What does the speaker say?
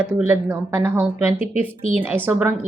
Katulad noong panahong 2015 ay sobrang